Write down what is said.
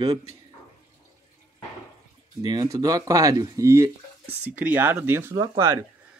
Guppy dentro do aquário e se criaram dentro do aquário.